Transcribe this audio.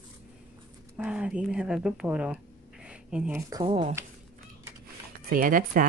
Wow, they even have a group photo in here. Cool. So yeah, that's that.